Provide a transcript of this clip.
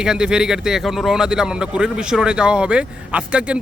এখান থেকে ফেরিঘাট থেকে এখন রওনা দিলাম আমরা কুড়ির বিশ্ব রোডে যাওয়া হবে। আজকে।